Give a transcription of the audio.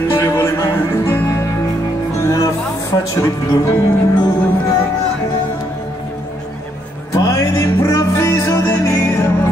Stringevo le mani nella faccia di blu. Poi d'improvviso De Niro.